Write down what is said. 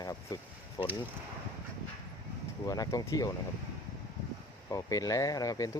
นะครับ ฝึกฝน ทัวร์นักท่องเที่ยวนะครับ ก็เป็นแล้วนะครับเป็นทุก